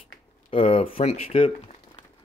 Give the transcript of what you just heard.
French tip.